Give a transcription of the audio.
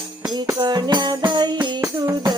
विकण्या दही दूध.